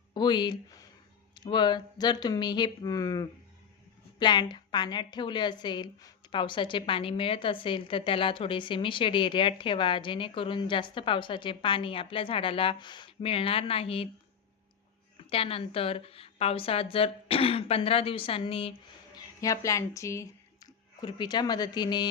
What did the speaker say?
होईल. व जर तुम्ही हे प्लॅन्ट पाण्यात ठेवले असेल, पावसाचे पाणी मिळत असेल, तर त्याला थोडे सेमी शेड एरियात ठेवा, जेणेकरून जास्त पावसाचे पाणी आपल्या झाडाला मिळणार नाही. त्यानंतर पावसात जर 15 दिवसांनी ह्या प्लॅन्टची खुरपीच्या मदतीने.